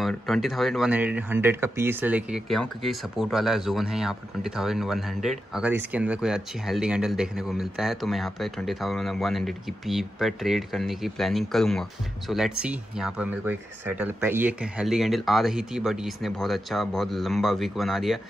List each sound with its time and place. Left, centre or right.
0.0 s speech: centre